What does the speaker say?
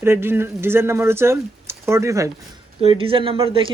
এটা design number হচ্ছে 45। তো এই ডিজাইন নাম্বার দেখে।